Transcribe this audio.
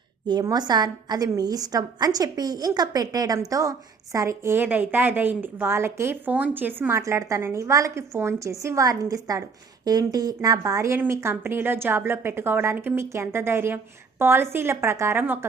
ఏమో సార్, అది మీ ఇష్టం అని చెప్పి ఇంకా పెట్టేయడంతో సరే ఏదైతే అదైంది, వాళ్ళకే ఫోన్ చేసి మాట్లాడతానని వాళ్ళకి ఫోన్ చేసి వార్నింగ్ ఇస్తాడు. ఏంటి, నా భార్యని మీ కంపెనీలో జాబ్లో పెట్టుకోవడానికి మీకు ఎంత ధైర్యం? పాలసీల ప్రకారం ఒక